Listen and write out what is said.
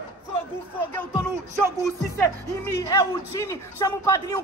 Fogo, fogo, eu tô no jogo, se cê rime é o Dini, chama o padrinho.